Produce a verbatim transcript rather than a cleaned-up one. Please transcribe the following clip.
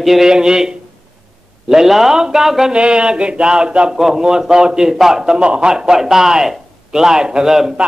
จีเรียงยี่ เลยแล้วก้าวกันเนี่ยคือเจ้าจับก็งัวโซจีต่อยตะหมอหอยปล่อยตายกลายเริ่มตะ